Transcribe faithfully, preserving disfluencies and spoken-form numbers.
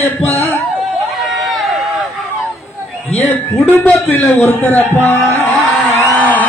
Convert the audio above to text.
அப்பா, என் குடும்பத்துல ஒருத்தரப்பா.